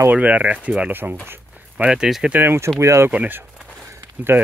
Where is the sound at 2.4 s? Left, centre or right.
Right.